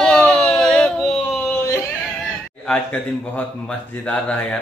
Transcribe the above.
आज का दिन बहुत मजेदार रहा यार।